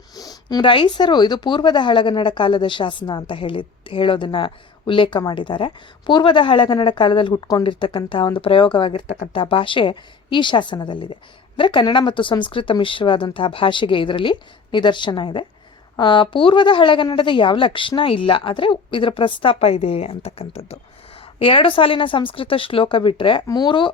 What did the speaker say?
ರೈಸರು ಇದು ಪೂರ್ವದ ಹಳಗನ್ನಡ ಕಾಲದ ಶಾಸನ ಅಂತ ಹೇಳೋದನ್ನು ಉಲ್ಲೇಖ ಮಾಡಿದ್ದಾರೆ. ಪೂರ್ವದ ಹಳಗನ್ನಡ ಕಾಲದಲ್ಲಿ ಹುಟ್ಕೊಂಡಿರ್ತಕ್ಕಂಥ ಒಂದು ಪ್ರಯೋಗವಾಗಿರ್ತಕ್ಕಂಥ ಭಾಷೆ ಈ ಶಾಸನದಲ್ಲಿದೆ. ಅಂದರೆ ಕನ್ನಡ ಮತ್ತು ಸಂಸ್ಕೃತ ಮಿಶ್ರವಾದಂತಹ ಭಾಷೆಗೆ ಇದರಲ್ಲಿ ನಿದರ್ಶನ ಇದೆ. ಪೂರ್ವದ ಹಳಗನ್ನಡದ ಯಾವ ಲಕ್ಷಣ ಇಲ್ಲ, ಆದರೆ ಇದರ ಪ್ರಸ್ತಾಪ ಇದೆ ಅಂತಕ್ಕಂಥದ್ದು. ಎರಡು ಸಾಲಿನ ಸಂಸ್ಕೃತ ಶ್ಲೋಕ ಬಿಟ್ಟರೆ ಮೂರು.